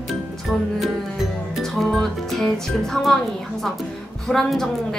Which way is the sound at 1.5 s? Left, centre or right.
Centre.